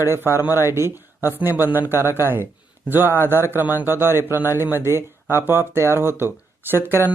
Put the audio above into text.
Farmer ID असणे बंधनकारक आहे, जो आधार क्रमांकाद्वारे प्रणालीमध्ये आपोआप तयार होतो. शेतकऱ्यांना.